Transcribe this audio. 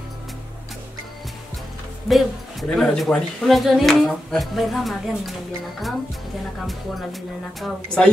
Babe, Kunaenda aje kwani? Unajua nini? Eh. By the way, Maria ameniambia nakam, ati anakam kuona vile nakaa huko. Sasa.